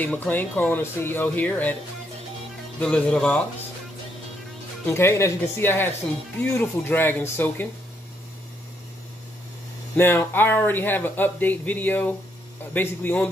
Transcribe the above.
McLean, co-owner CEO here at the Lizard of Oz. Okay, and as you can see, I have some beautiful dragons soaking. Now, I already have an update video basically on